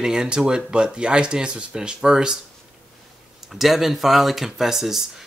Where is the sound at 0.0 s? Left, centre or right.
Centre.